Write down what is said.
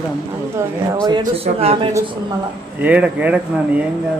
ఏడుస్తుంది, ఆమె ఏడుస్తుంది మళ్ళా. ఏడకు ఏడకు నాన్న, ఏం కాదు.